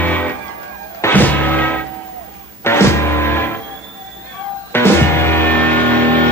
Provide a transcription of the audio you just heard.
(no speech)